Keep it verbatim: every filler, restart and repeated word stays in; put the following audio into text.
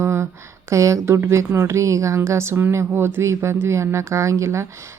ಕೈಯಾಗ ದುಡ್ಡು ಬೇಕು ನೋಡ್ರಿ. ಈಗ ಹಂಗೆ ಸುಮ್ಮನೆ ಹೋದ್ವಿ ಬಂದ್ವಿ ಅನ್ನೋಕೆ ಆಗಂಗಿಲ್ಲ.